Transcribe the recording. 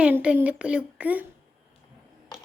എന്റെ ഇപ്പോൾ ലുക്ക്.